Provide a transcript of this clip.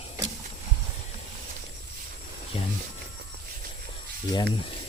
Yan. Yan.